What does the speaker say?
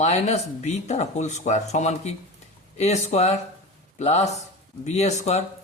Minus B তার whole square সমান কি? A square plus B square.